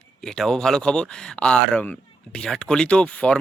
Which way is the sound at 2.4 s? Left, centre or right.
Centre.